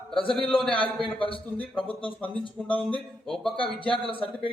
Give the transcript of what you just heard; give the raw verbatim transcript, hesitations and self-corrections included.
ట్రెజరీలోనే ఆగిపోయిన పరిస్థితి ఉంది. ప్రభుత్వం స్పందించకుండా ఉంది. ఒక పక్క విద్యార్థుల సర్టిఫికేట్.